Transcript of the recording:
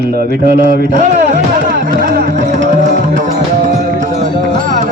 Vitthal Vitthal.